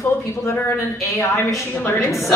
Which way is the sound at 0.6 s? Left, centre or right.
Left.